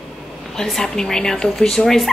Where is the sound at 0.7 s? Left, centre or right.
Centre.